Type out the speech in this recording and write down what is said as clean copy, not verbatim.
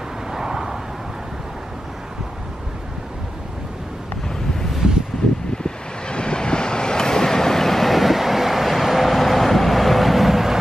(no speech)